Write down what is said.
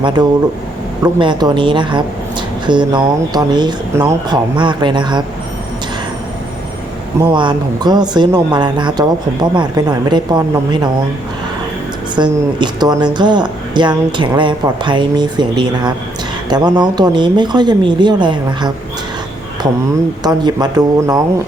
มาดูลูกแมวตัวนี้นะครับ คือน้องตอนนี้น้องผอมมากเลยนะครับ เมื่อวานผมก็ซื้อนมมาแล้วนะครับ แต่ว่าผมประมาทไปหน่อยไม่ได้ป้อนนมให้น้อง ซึ่งอีกตัวหนึ่งก็ยังแข็งแรงปลอดภัยมีเสียงดีนะครับ แต่ว่าน้องตัวนี้ไม่ค่อยจะมีเรี่ยวแรงนะครับ ผมตอนหยิบมาดูน้อง